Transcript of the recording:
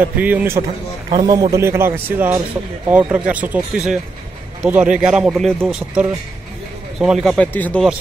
FE 1998 model 1,80,000, power track 434 2011 model 270, Sonalika 35 2000।